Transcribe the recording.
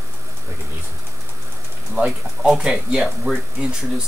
Like an Ethan. Like, okay, yeah, we're introducing.